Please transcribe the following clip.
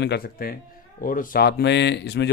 कर सकते हैं। और साथ में इसमें जो।